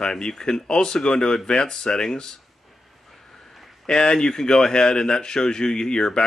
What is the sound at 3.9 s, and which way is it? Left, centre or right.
Speech, centre.